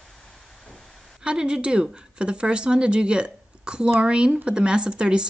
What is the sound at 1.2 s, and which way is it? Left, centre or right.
A woman's voice, right.